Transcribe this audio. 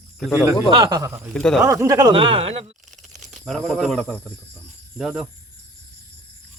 খেলতে দাও, খেলতে দাও। তুমি খেলো। না। কত বড় তাড়াতাড়ি করতাম। দাও দাও।